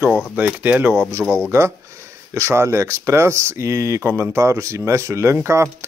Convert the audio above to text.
Daiktėlio apžvalga iš AliExpress, į komentarus įmesiu linką.